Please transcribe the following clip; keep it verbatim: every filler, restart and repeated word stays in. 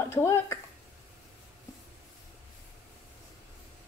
Back to work.